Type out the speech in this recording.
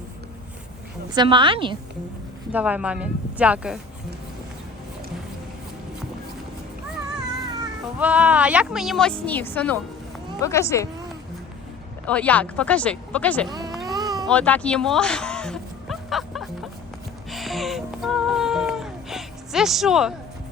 Це мамі? Давай мамі. Дякую. Ва, як ми їмо сніг, сину? Покажи. О, як? Покажи, покажи. Отак їмо. Це що?